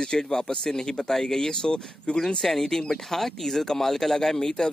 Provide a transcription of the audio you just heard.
Date वापस से नहीं बताई गई है, so we couldn't say anything, but हाँ टीजर कमाल का लगा है मेरी तरफ।